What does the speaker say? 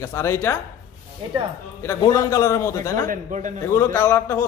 আর এটা এটা গোল্ডেন কালারের মধ্যে, তাই না? এগুলো কালারটা।